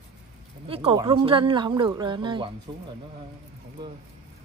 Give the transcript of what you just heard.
Cái cột rung rinh là không được rồi anh ơi. Quằn xuống là nó không có.